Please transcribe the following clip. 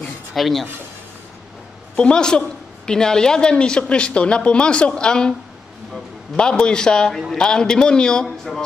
Sabi niya, pumasok, pinayagan ni Kristo na pumasok ang baboy ang demonyo.